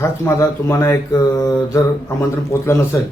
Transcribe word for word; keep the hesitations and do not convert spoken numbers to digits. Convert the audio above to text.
हाच माझा तुम्हाला एक अ, जर आमंत्रण पोचला नसेल.